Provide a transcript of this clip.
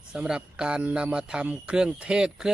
สำหรับการนำมาทำเครื่องเทศเครื่อ